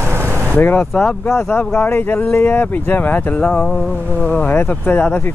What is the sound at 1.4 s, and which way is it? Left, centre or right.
Speech, centre.